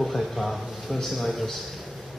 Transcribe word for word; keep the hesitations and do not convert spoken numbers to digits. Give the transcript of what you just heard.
행복할까 그런 생각이 들었습니다.